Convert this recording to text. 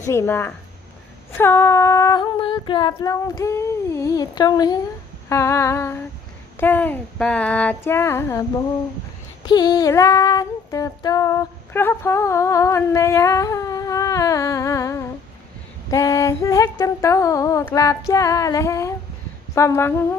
สีมา สองมือกราบลงที่ตรงเนื้อหาดแทบบาทย่าโม ที่ลานเติบโตเพราะพรแม่ยา แต่เล็กจนโตกราบย่าแล้ว ความหวัง